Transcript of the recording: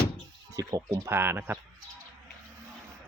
16 กุมภานะครับ